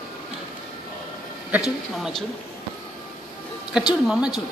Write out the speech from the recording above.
ఇక్కడ చూడు మమ్మ, చూడు, ఇక్కడ చూడు మమ్మ, చూడు.